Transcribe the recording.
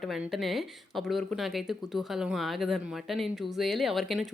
వెంటనే. అప్పటి వరకు నాకైతే కుతూహలం ఆగదనమాట. నేను చూసేయాలి, ఎవరికైనా.